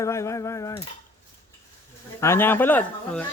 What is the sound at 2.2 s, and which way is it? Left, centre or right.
Speech, centre.